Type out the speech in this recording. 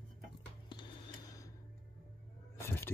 50.